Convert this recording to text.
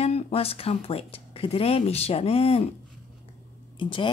Was complete. 그들의 미션은 이제.